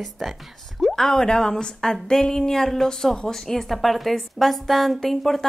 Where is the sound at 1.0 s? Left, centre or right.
Centre.